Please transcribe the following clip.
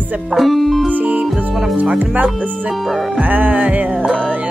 Zipper. See, this is what I'm talking about, the zipper.